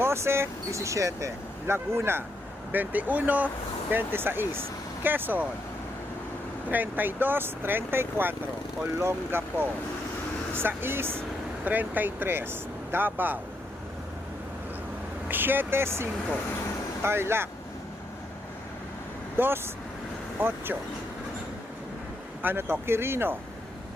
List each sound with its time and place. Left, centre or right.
0.0 s speech: right
1.7 s speech: right
2.7 s speech: right
3.9 s speech: right
6.7 s speech: right
11.6 s speech: right
15.3 s speech: right
19.4 s speech: right
20.4 s speech: right
22.4 s speech: right